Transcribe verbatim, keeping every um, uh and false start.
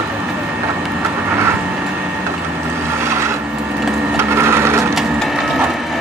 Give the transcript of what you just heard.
(no speech)